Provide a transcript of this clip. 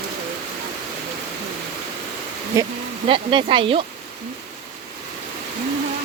ได้ใส่อยู่ มีแห้ง.